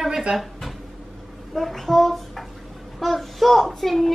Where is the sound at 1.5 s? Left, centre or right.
Centre.